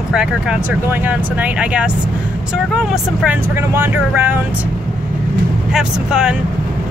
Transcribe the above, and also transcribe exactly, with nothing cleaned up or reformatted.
Cracker concert going on tonight, I guess. So we're going with some friends. We're gonna wander around, have some fun.